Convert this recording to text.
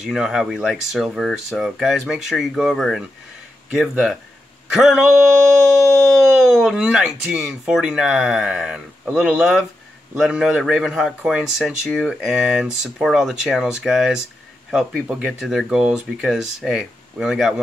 You know how we like silver. So, guys, make sure you go over and give the Colonel 1949 a little love. Let them know that Ravenhawke Coins sent you, and support all the channels, guys. Help people get to their goals because, hey, we only got one.